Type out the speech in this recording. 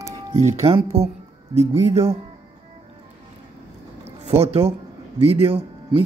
Il campo di Guido, foto, video.